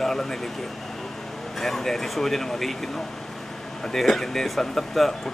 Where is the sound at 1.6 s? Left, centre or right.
Centre.